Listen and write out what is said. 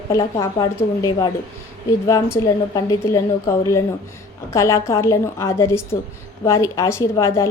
కాపాడుతూ ఉండేవాడు. విద్వాంసులను, పండితులను, కవులను, కళాకారులను ఆదరిస్తూ వారి ఆశీర్వాదాలు.